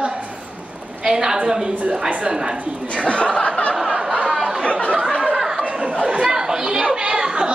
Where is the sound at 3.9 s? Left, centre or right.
Right.